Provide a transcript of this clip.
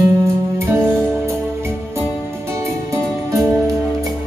(no speech)